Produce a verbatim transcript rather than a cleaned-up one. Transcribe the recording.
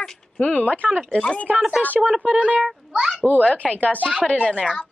Hmm, what kind of, is this the kind of fish you want to put in there? What? Ooh, okay, Gus, you put it in there.